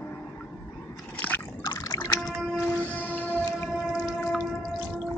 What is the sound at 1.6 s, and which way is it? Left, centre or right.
Liquid, left.